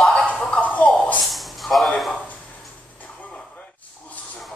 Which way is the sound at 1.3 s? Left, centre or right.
Centre.